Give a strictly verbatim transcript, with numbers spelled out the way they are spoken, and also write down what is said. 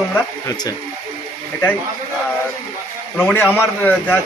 তোমরা। আচ্ছা, এটাই। আর মোটামুটি আমার যা।